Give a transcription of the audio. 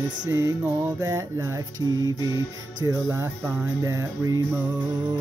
Missing all that live TV till I find that remote.